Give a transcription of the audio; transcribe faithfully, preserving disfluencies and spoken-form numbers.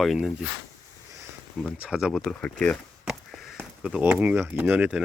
있는지 한번 찾아보도록 할게요. 그것도 어흥미와 인연이 되는.